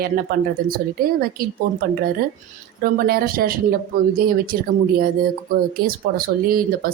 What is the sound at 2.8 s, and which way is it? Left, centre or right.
A woman's voice, right.